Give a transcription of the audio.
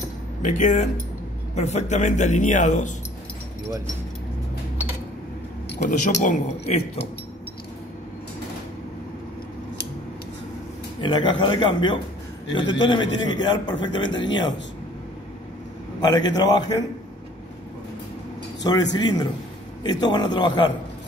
Me queden perfectamente alineados. Igual. Cuando yo pongo esto en la caja de cambio, los tetones me tienen que quedar perfectamente alineados para que trabajen sobre el cilindro. Estos van a trabajar.